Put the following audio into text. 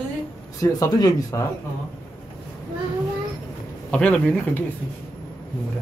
Sabtu juga bisa. Oh. Tapi lebih ini ke G sih. Mudah.